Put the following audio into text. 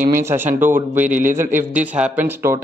Means session 2 would be released. If this happens, total